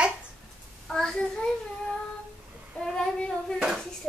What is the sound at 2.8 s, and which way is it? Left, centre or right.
Child singing, centre.